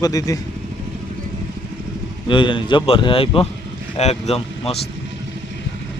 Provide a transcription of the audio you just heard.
દીધી. જોઈ જબ્બર છે આપ્યો, એકદમ મસ્ત.